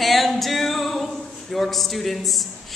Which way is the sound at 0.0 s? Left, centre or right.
Centre.